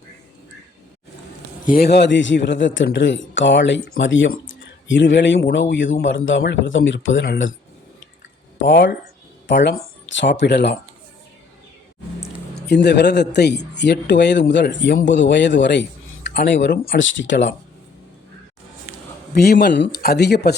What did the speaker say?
ஏகாதசி விரதத்தன்று காலை, மதியம் இருவேளையும் உணவு எதுவும் அருந்தாமல் விரதம் இருப்பது நல்லது. பால், பழம் சாப்பிடலாம். இந்த விரதத்தை 8 வயது முதல் 80 வயது வரை அனைவரும் அனுஷ்டிக்கலாம். பீமன் அதிக பசி.